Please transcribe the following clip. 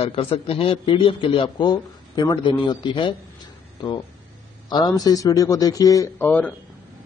कर सकते हैं। PDF के लिए आपको पेमेंट देनी होती है। तो आराम से इस वीडियो को देखिए और।